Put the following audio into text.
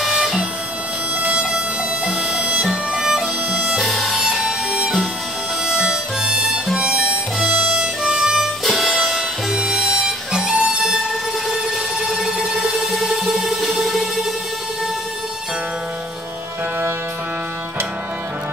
(no speech)